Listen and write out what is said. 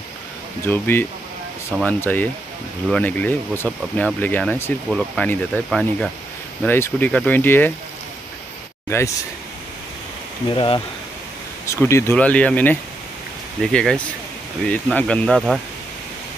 जो भी सामान चाहिए धुलवाने के लिए वो सब अपने आप लेके आना है। सिर्फ वो लोग पानी देता है। पानी का मेरा स्कूटी का 20 है। गाइस मेरा स्कूटी धुला लिया मैंने। देखिए गाइस अभी इतना गंदा था।